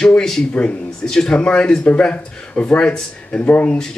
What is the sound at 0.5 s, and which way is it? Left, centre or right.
Speech, left.